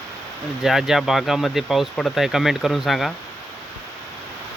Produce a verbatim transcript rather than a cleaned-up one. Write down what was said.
ज्या ज्या भागामध्ये पाऊस पडत आहे, कमेंट करून सांगा.